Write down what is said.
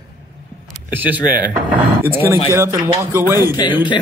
It's just rare. It's going to get up and walk away, dude.